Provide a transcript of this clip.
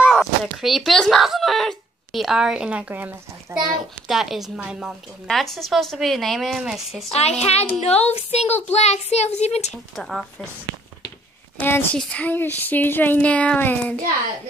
The creepiest mouse on earth! We are in our grandma's house, by the way. That is my mom's old. That's supposed to be the name of my sister. I had no single black. See, I was even the office. And she's tying her shoes right now, and yeah.